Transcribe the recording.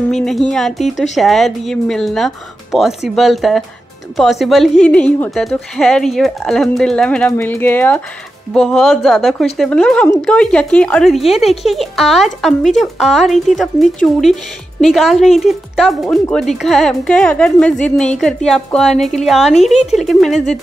अम्मी नहीं आती तो शायद ये मिलना पॉसिबल ही नहीं होता। तो खैर ये अल्हम्दुलिल्लाह मेरा मिल गया, बहुत ज़्यादा खुश थे, मतलब हमको यकीन। और ये देखिए कि आज अम्मी जब आ रही थी तो अपनी चूड़ी निकाल रही थी, तब उनको दिखा है। हम कहे अगर मैं ज़िद नहीं करती आपको आने के लिए, आ नहीं रही थी, लेकिन मैंने ज़िद।